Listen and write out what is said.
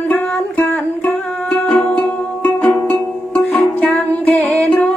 Hát khát khao chẳng thể nói.